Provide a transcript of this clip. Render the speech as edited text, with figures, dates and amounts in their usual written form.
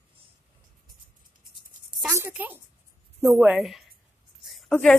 Sounds okay. No way. Okay.